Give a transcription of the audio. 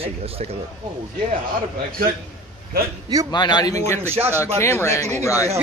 Let's take a look. Oh yeah, I'd have cut. You might not even get the camera angle right.